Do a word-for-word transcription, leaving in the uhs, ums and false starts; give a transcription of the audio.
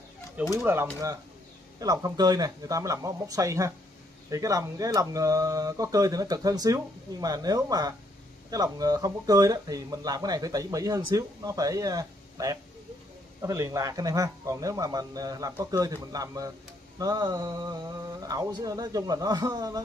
Chủ yếu là lòng cái lòng không cơi nè, người ta mới làm móc, móc xoay ha. Thì cái lòng cái lòng có cơi thì nó cực hơn xíu, nhưng mà nếu mà cái lòng không có cơi đó thì mình làm cái này phải tỉ mỉ hơn xíu, nó phải đẹp, nó phải liền lạc cái này ha. Còn nếu mà mình làm có cơi thì mình làm nó ẩu, nói chung là nó nó.